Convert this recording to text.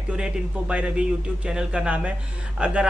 Accurate info by Ravi YouTube channel का नाम है। अगर